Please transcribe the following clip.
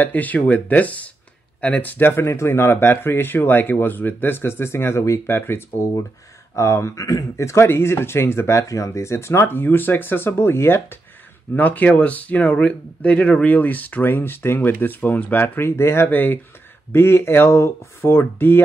Issue with this, and it's definitely not a battery issue like it was with this, because this thing has a weak battery, it's old. It's quite easy to change the battery on this. It's not user accessible yet. Nokia was, you know, they did a really strange thing with this phone's battery. They have a BL4D,